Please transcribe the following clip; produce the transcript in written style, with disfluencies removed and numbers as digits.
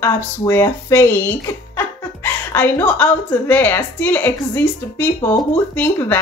Apps were fake. I know out there still exist people who think that.